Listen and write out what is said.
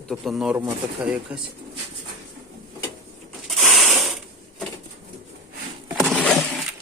То норма така якась.